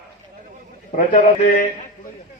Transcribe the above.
प्रचाराचे.